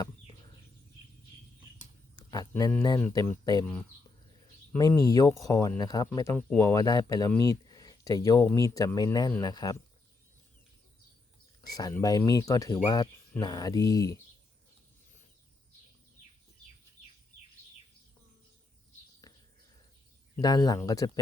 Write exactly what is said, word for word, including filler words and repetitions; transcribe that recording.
อัดแน่นๆเต็มๆ ไม่มีโยกคอนนะครับ ไม่ต้องกลัวว่าได้ไปแล้วมีดจะโยกมีดจะไม่แน่นนะครับ สันใบมีดก็ถือว่าหนาดี ด้านหลังก็จะเป็น